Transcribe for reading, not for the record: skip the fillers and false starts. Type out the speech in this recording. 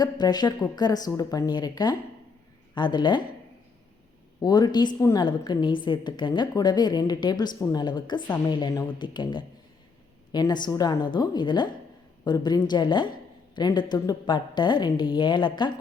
Pressure குக்கரை சூடு பண்ணியிருக்கேன். அதில் 1 டீஸ்பூன் அளவுக்கு நெய் சேர்த்துக்கங்க. கூடவே 2 டேபிள் ஸ்பூன் அளவுக்கு சமையல் எண்ணெய் ஊற்றிக்கங்க. எண்ணெய் சூடானதும் இதில் ஒரு பிரிஞ்சலை, 2 துண்டு பட்டை, 2 ஏலக்காய்.